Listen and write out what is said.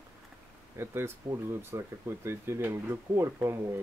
Это используется какой-то этиленгликоль, по-моему.